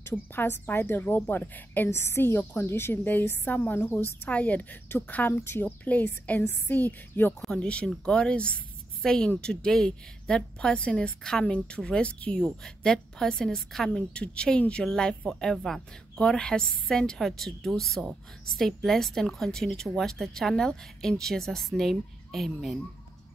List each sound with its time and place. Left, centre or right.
0.1 s a woman's voice: left
1.9 s a woman's voice: left
7.4 s a woman's voice: centre
12.4 s a woman's voice: centre